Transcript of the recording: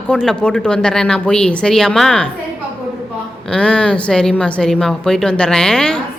அக்கௌண்ட்டில் போட்டுட்டு வந்துடுறேன் நான் போய், சரியாம்மா? சரிப்பா, போட்டுருப்பா. ஆ சரிம்மா சரிம்மா, போயிட்டு வந்துடுறேன்.